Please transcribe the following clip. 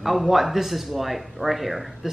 What this is white right here.